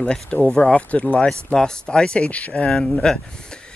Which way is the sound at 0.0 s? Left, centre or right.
Left.